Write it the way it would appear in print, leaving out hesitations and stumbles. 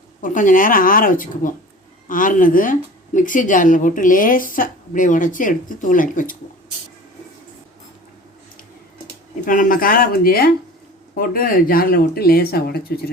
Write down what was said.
ஒரு கொஞ்சம் நேரம் ஆற வச்சுக்குவோம். ஆறுனது மிக்சி ஜாரில் போட்டு லேசாக அப்படியே உடச்சி எடுத்து தூளாக்கி வச்சுக்குவோம். இப்போ நம்ம காராபூந்தியை போட்டு ஜாரில் போட்டு லேசாக உடச்சி வச்சுருக்கோம்.